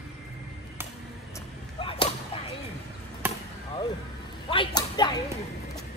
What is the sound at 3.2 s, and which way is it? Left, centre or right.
Basketball bounce, centre.